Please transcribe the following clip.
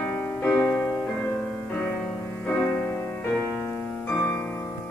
(no speech)